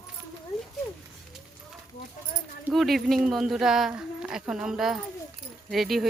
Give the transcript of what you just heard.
Good evening বন্ধুরা, এখন আমরা রেডি হয়ে।